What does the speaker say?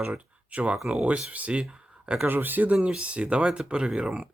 Кажуть: "Чувак, ну ось всі". А я кажу: "Всі да не всі, давайте перевіримо".